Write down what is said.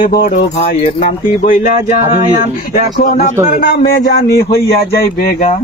বড় ভাইয়ের নামটি বইলা যায়, এখন আপনার নামে জানি হইয়া যাইবে।